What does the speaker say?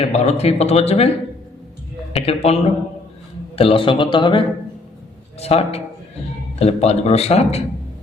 12 থেকে কত বাদ যাবে? 1-এর 15। তাহলে লসাগু কত হবে? 60। তাহলে 5 12 60।